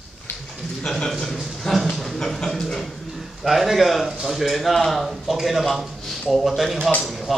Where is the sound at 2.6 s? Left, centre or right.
Centre.